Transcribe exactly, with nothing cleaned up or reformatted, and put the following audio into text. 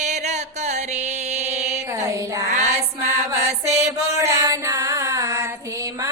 કરે. કૈલાસમાં વસે ભોળાનાથ.